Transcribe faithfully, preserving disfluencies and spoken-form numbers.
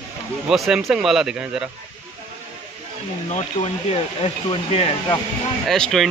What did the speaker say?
वो सैमसंग वाला दिखाएं ज़रा। Note twenty S twenty ultra. S twenty.